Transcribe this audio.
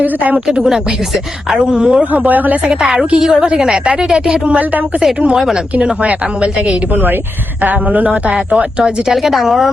তাই মোতকৈ দুগুণ আগবাঢ়ি গৈছে। আৰু মোৰ বয়স হ'লে চাগে তাই আৰু কি কি কৰিব ঠিক নাই। তাইতো এতিয়া সেইটো মোবাইল তাই মোক কৈছে, এইটো মই বনাম। কিন্তু নহয়, এটা মোবাইল তাইক এৰি দিব নোৱাৰি। মই বোলো নহয়, তই যেতিয়ালৈকে ডাঙৰ।